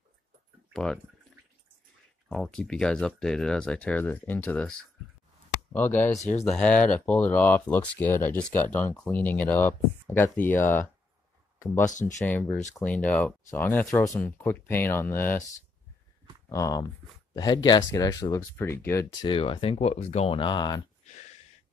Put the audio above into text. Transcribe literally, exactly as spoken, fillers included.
But I'll keep you guys updated as I tear the, into this. Well guys, here's the head. I pulled it off. It looks good. I just got done cleaning it up. I got the uh, combustion chambers cleaned out. So I'm gonna throw some quick paint on this. Um, the head gasket actually looks pretty good too. I think what was going on